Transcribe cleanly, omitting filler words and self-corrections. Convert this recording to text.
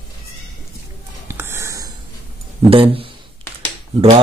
Then draw.